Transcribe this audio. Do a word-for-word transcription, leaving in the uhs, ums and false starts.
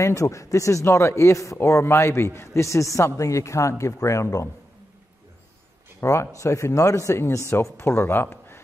This is not a if or a maybe. This is something you can't give ground on. All right? So if you notice it in yourself, pull it up.